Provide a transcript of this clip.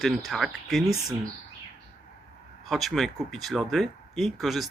Den Tag genießen. Chodźmy kupić lody i korzystać.